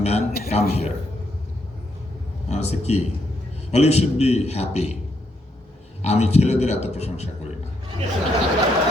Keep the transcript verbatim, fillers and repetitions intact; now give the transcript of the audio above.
Man, come here. আমি বলছি, কি? বলে, you should be happy, আমি ছেলেদের এত প্রশংসা করি না।